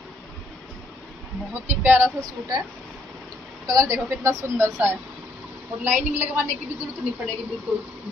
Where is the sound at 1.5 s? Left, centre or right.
Right.